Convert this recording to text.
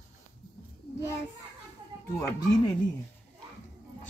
Yes. तू अभी नहीं ली है।